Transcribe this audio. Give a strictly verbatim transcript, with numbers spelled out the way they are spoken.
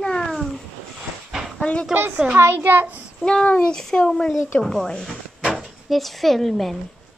No. A little Let's film. Tiger. No, let's film a little boy. Let's film him.